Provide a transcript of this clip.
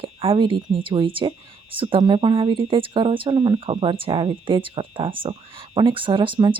કે આવી રીતની જ હોય છે. શું તમે પણ આવી રીતે જ કરો છો ને? મને ખબર છે આવી રીતે જ કરતા હશો. પણ એક સરસ મજા.